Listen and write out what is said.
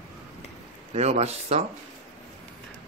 레오 맛있어?